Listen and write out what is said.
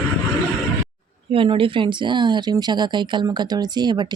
ಇವಾಗ ನೋಡಿ ಫ್ರೆಂಡ್ಸ್, ರಿಮ್ಶಾಗ ಕೈ ಕಾಲು ಮುಖ ತೊಳಸಿ ಬಟ್ಟೆ.